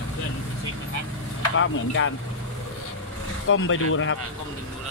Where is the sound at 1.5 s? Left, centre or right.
Left.